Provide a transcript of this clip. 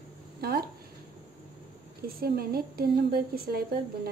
और इसे मैंने 10 नंबर की सिलाई पर बुना।